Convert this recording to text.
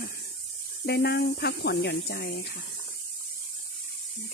ได้นั่งพักผ่อนหย่อนใจค่ะ